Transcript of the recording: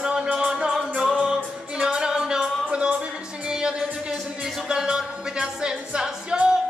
No, no, no, no, y no, no, no. Puedo vivir sin ella desde que sentí su calor, bella sensación.